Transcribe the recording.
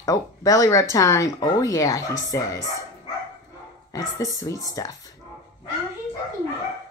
Oh, belly rub time. Oh, yeah, he says. That's the sweet stuff. Oh, he's licking me.